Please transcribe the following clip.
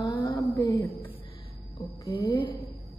Love it. Okay.